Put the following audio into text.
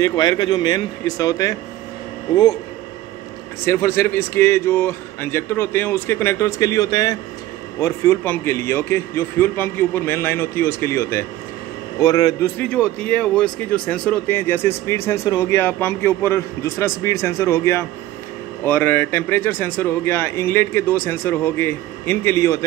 एक वायर का जो मेन हिस्सा होता है वो सिर्फ और सिर्फ इसके जो इंजेक्टर होते हैं उसके कनेक्टर्स के लिए होता है और फ्यूल पंप के लिए। ओके, जो फ्यूल पंप के ऊपर मेन लाइन होती है उसके लिए होता है। और दूसरी जो होती है वो इसके जो सेंसर होते हैं, जैसे स्पीड सेंसर हो गया, पंप के ऊपर दूसरा स्पीड सेंसर हो गया और टेम्परेचर सेंसर हो गया, इंगलेट के दो सेंसर हो गए, इनके लिए होता है।